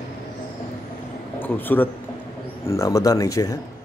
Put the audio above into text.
खूबसूरत नर्मदा नीचे है।